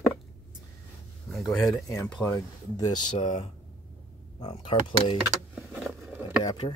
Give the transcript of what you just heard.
I'm going to go ahead and plug this CarPlay adapter.